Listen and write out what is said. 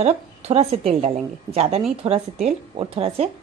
तरफ थोड़ा से तेल डालेंगे, ज़्यादा नहीं, थोड़ा से तेल और थोड़ा से।